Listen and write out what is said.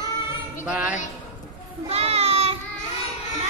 Bye. Bye.